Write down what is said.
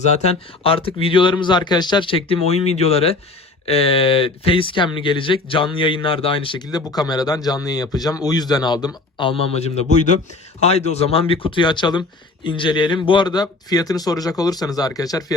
Zaten artık videolarımız arkadaşlar, çektiğim oyun videoları facecam'li gelecek. Canlı yayınlar da aynı şekilde bu kameradan canlı yayın yapacağım. O yüzden aldım. Alma amacım da buydu. Haydi o zaman bir kutuyu açalım, inceleyelim. Bu arada fiyatını soracak olursanız arkadaşlar,